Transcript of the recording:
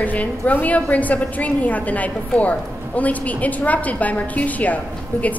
Romeo brings up a dream he had the night before, only to be interrupted by Mercutio, who gets